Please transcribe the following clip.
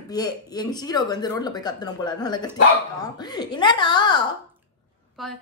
எங்க ஷீரோக்கு வந்து ரோட்ல போய் கத்தணும் போல, அதனால கத்திட்டு இருக்கான். என்னடா?